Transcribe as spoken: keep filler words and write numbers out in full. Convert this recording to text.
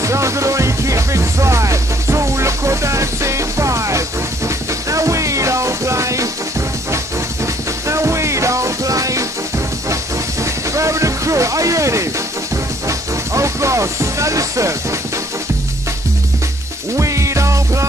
Sounds of the way you keep inside. It's all local dancing vibe. Now we don't play. Now we don't play. Grab the crew, are you ready? Oh gosh, now listen. We don't play.